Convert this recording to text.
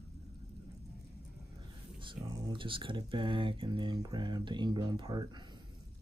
So we'll just cut it back and then grab the ingrown part.